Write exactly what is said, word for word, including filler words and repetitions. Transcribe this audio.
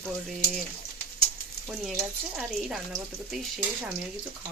করে ও নিয়ে গেছে। আর এই রান্না করতে করতেই শেষ, আমি আর কিছু খাবো।